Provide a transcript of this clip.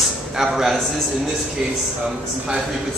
Apparatuses, in this case, some high-frequency.